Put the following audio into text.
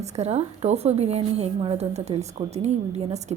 ನಮಸ್ಕಾರ. ಟೋಫು ಬಿರಿಯಾನಿ ಹೇಗೆ ಮಾಡೋದು ಅಂತ ತಿಳಿಸ್ಕೊಡ್ತೀನಿ. ಈ ವಿಡಿಯೋನ ಸ್ಕಿಪ್.